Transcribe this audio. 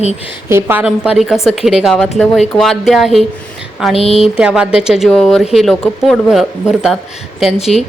हे पारंपरिक असं खेडेगावातलं एक वाद्य आहे आणि त्या वाद्याच्या जीवावर हे लोक पोट भरतात. त्यांची.